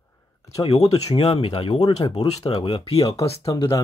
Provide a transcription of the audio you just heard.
그쵸? 요것도 중요합니다. 요거를 잘 모르시더라고요. be accustomed.